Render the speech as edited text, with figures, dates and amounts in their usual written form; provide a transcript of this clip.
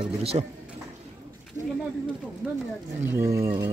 लाग्दो रहेछ। र।